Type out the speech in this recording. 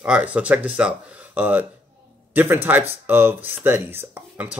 All right, so check this out. Different types of studies. I'm